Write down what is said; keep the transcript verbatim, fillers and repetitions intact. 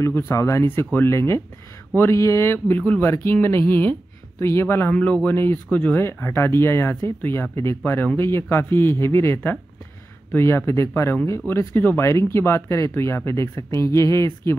बिल्कुल सावधानी से खोल लेंगे। और ये बिल्कुल वर्किंग में नहीं है, तो ये वाला हम लोगों ने इसको जो है हटा दिया यहाँ से। तो यहाँ पे देख पा रहे होंगे ये काफ़ी हेवी रहता, तो यहाँ पे देख पा रहे होंगे। और इसकी जो वायरिंग की बात करें तो यहाँ पे देख सकते हैं ये है इसकी।